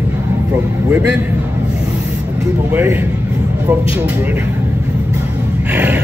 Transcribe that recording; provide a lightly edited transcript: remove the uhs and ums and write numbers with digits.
From women and keep away from children.